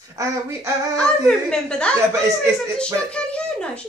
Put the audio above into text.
And we I remember that. Yeah, but Does she have curly hair? No, she